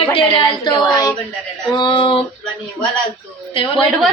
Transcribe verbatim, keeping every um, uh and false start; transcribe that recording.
बड्डेला आलतो. आई भंडाऱ्याला अं, तुला नेवाला आलतो. वडवर.